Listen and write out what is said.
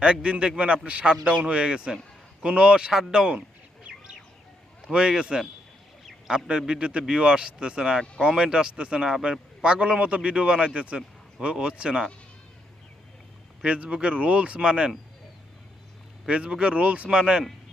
একদিন দেখবেন আপনি শাটডাউন হয়ে গেছেন, কোনো শাটডাউন হয়ে গেছেন, আপনার ভিডিওতে ভিউ আসতেছে না, কমেন্ট আসতেছে না, আপনার পাগলের মতো ভিডিও বানাইতেছেন, হচ্ছে না। ফেসবুকের রুলস মানেন, ফেসবুকের রুলস মানেন।